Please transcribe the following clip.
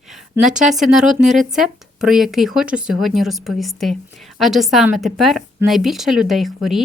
На часі народний рецепт, про який хочу сьогодні розповісти, адже саме тепер найбільше людей хворіє.